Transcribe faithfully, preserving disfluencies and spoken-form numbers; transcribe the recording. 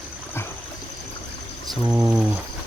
So.